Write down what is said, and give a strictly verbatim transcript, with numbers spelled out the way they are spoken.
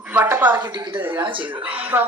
വട്ടപ്പാറയ്ക്ക് ticket തരികയാണ് ചെയ്തത്. അപ്പോൾ.